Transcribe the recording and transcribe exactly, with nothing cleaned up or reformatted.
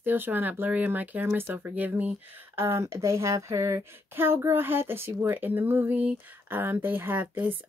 Still showing up blurry on my camera, so forgive me. Um, they have her cowgirl hat that she wore in the movie. Um, they have this